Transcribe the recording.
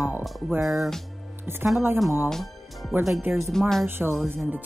Where it's kind of like a mall where like there's the Marshalls and the